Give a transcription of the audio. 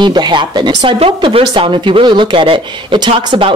Need to happen. So I broke the verse down. If you really look at it, it talks about